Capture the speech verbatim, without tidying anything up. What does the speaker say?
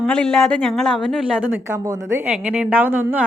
ഞങ്ങളില്ലാതെ ഞങ്ങൾ അവനും ഇല്ലാതെ നിൽക്കാൻ പോകുന്നത്. എങ്ങനെ ഉണ്ടാവുന്നൊന്നും.